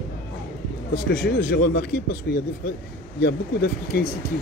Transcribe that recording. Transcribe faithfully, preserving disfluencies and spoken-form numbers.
Parce que j'ai j'ai remarqué, parce qu'il y a des Fra- il y a beaucoup d'Africains ici qui.